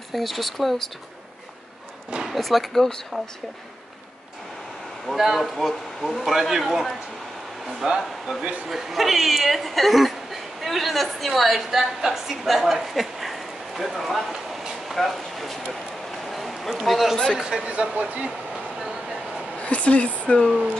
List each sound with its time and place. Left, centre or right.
0.1 s a man's voice: centre
2.2 s a man's voice: centre
5.0 s a man's voice: centre
16.3 s a sound: centre
17.4 s speech: centre
17.6 s speech: right
19.6 s speech: left